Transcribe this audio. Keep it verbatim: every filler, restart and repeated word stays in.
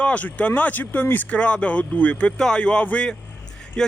Кажуть, та начебто міськрада годує. Питаю, а ви? Я